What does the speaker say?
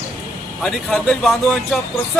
आणि खानदेश बांधवांच्या प्रसन्न.